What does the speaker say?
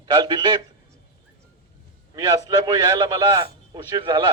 काल दिल्लीत मी असल्यामुळे यायला मला उशीर झाला.